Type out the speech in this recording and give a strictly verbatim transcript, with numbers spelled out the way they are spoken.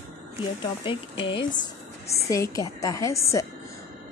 Your topic is से कहता है सर।